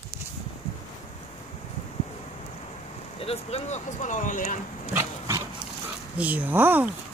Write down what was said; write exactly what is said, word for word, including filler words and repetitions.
Ja, das Bremsen muss man auch noch lernen. Ja.